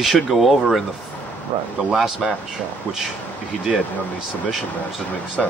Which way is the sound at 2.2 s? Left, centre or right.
Centre.